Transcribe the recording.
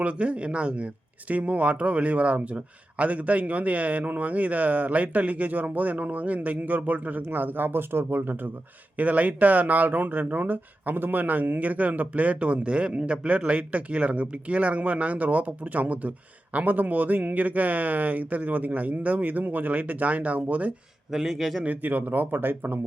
உங்களுக்கு என்ன ஆகுங்க, ஸ்டீமும் வாட்டரும் வெளியே வர ஆரம்பிச்சிடும். அதுக்கு தான் இங்கே வந்து என்ன பண்ணுவாங்க, இதை லைட்டாக லீக்கேஜ் வரும்போது என்ன பண்ணுவாங்க, இந்த இங்கே ஒரு போல்ட் நட் இருக்குங்களா, அதுக்கு ஆப்போசிட் ஒரு போல்ட் நட் இருக்கும். இதை லைட்டாக 4 ரவுண்டு 2 ரவுண்டு அமுத்தும் போது என்ன, இங்கே இருக்கிற இந்த பிளேட்டு வந்து இந்த பிளேட் லைட்டாக கீழே இறங்கும். இப்படி கீழே இறங்கும்போது என்ன, இந்த ரோப்பை பிடிச்சி அமுத்தும் போது இங்கே இருக்க இது தெரியுது பார்த்தீங்களா, இந்த இதுவும் கொஞ்சம் லைட்டாக ஜாயிண்ட் ஆகும்போது இந்த லீக்கேஜை நிறுத்திடும் அந்த ரோப்பை டைட் பண்ணும்போது.